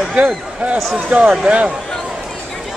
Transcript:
Good. Pass his guard now.